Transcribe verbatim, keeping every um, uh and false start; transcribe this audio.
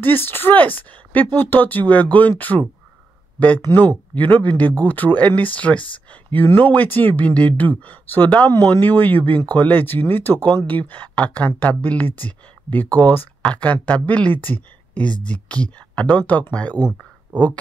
The stress people thought you were going through, but no, you no been dey go through any stress. You know wetin you been dey do. So that money wey you been collect, you need to come give accountability, because accountability is the key. I don talk my own. Okay.